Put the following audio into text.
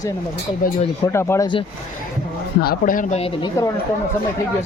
છે ને અમારા શુકલભાઈ જો હજી ફોટા પાડે છે. આપણે છે ને ભાઈ અહીંયાથી નીકળવાનો સમય થઈ ગયો.